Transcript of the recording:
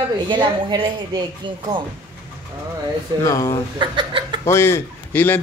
Ella es la mujer de King Kong. Ah, ese No. Oye, y la